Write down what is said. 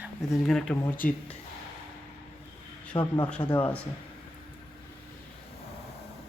এখানে একটা মসজিদ, সব নকশা দেওয়া আছে।